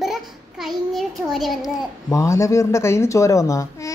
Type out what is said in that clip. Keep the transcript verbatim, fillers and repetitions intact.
കൈ ഇങ്ങനെ ചോര വന്ന്. ബാലവീറിന്റെ കയ്യിൽ നിന്ന് ചോര വന്നാ?